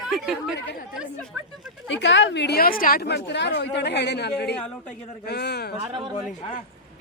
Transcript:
ಈಗ video start ಮಾಡ್ತಾರ. ರೋಹಿತ್ ಅಣ್ಣ ಹೇಳೇನ ಆಲ್ರೆಡಿ.